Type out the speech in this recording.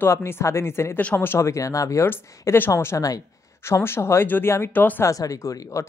আপনি ছাদে নিচ্ছেন, এতে সমস্যা হবে কিনা? না ভিউয়ার্স, এতে সমস্যা নাই। সমস্যা হয় যদি আমি টর্চ ছাড়াছাড়ি করি।